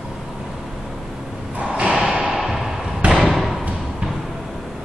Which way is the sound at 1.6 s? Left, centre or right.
Right.